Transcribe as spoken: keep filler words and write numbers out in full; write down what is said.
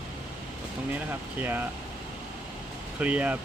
กดตรงนี้นะครับ clear clear.